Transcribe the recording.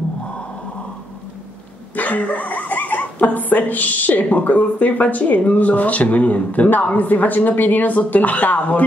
Ma sei scemo, cosa stai facendo? Sto facendo niente. No, mi stai facendo piedino sotto il tavolo.